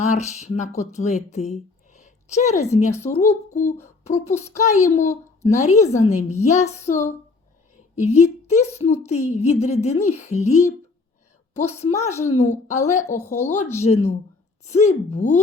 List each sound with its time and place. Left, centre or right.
0.0 s a woman's voice: left
2.9 s a woman's voice: centre
3.2 s a child's voice: left
13.1 s a woman's voice: centre
13.7 s speech: left